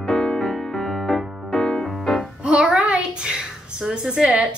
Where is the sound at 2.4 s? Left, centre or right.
Centre.